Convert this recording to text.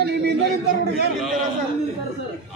ಇಲ್ಲ.